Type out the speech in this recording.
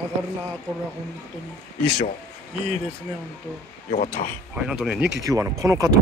上がるな、これは本当に。いいっしょ。いいですね、本当。よかった。はい、なんとね、2期9話のこのカット。